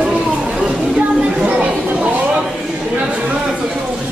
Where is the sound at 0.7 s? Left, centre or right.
Right.